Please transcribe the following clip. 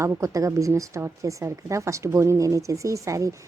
బాబు కొత్తగా business start చేశాడు కదా, ఫస్ట్ బోని నేనే చేసి ఈ శారీ.